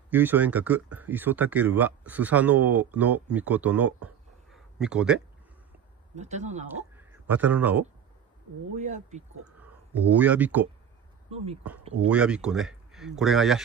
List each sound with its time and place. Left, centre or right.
0.1 s speech: centre
6.1 s speech: right
6.7 s speech: centre
8.7 s speech: right
9.6 s speech: centre
11.2 s speech: centre
12.1 s speech: centre